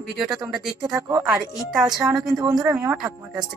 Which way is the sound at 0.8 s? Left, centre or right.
Right.